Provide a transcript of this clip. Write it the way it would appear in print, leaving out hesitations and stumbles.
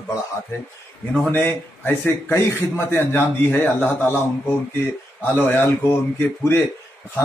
बड़ा हाथ है। इन्होंने ऐसे कई खिदमतें अंजाम दी है। अल्लाह ताला उनको, उनके आलो अयाल को, उनके पूरे।